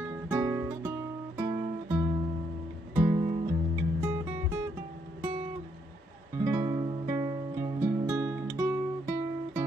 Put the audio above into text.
(no speech)